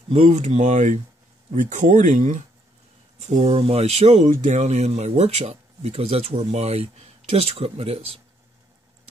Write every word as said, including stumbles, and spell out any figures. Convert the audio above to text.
Moved my recording for my shows down in my workshop because that's where my test equipment is.